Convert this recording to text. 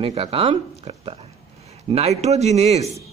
का काम करता है। नाइट्रोजिनेस।